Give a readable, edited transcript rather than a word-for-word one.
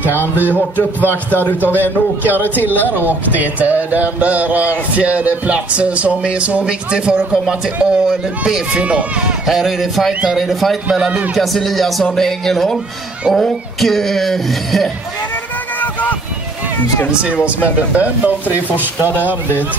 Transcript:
Kan bli hårt uppvaktad utav en åkare till här och det är den där fjärde platsen som är så viktig för att komma till A- eller B-final. Här är det fight, här är det fight mellan Lukas Eliasson i Ängelholm och nu ska vi se vad som händer. Men de tre första där, det